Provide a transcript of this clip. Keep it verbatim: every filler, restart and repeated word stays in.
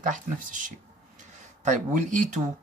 تحت نفس الشيء. طيب، وال E اتنين.